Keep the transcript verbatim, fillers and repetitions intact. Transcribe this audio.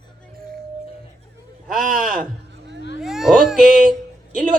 ಹಾ, ಓಕೆ. ಇಲ್ಲಿ.